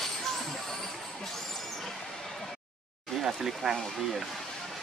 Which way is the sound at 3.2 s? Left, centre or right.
Centre.